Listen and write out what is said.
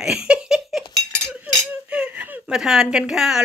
มาทานกันค่ะ